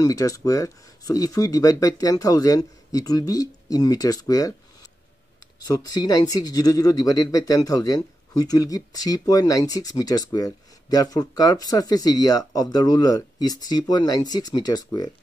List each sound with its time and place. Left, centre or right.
0.0 s speech: centre
5.6 s speech: centre